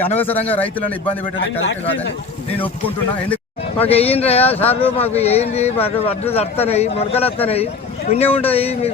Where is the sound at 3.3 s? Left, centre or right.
Left.